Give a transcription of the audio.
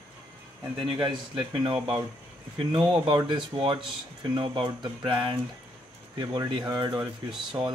And then you guys let me know about, if you know about this watch, if you know about the brand, if you have already heard, or if you saw